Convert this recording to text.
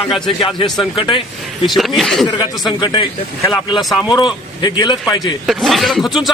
सांगायचं की आज हे संकट आहे, हे शेवटी निसर्गाचं संकट आहे, ह्याला आपल्याला सामोरं हे गेलंच पाहिजे. आपल्याला खचून.